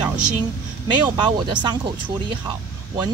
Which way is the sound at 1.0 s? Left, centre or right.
Centre.